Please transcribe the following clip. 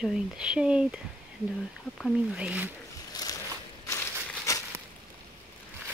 Enjoying the shade and the upcoming rain.